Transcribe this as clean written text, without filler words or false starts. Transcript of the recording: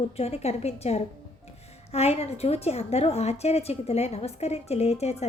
కూర్చొని కనిపించారు. ఆయనను చూచి అందరూ ఆశ్చర్యచకితులై నమస్కరించి లేచేసరికి.